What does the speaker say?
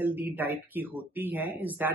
Healthy diet की होती है is that.